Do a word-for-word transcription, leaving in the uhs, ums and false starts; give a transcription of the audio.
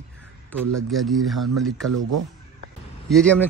तो लग गया जी रेहान मलिक का लोगो। ये जी हमने।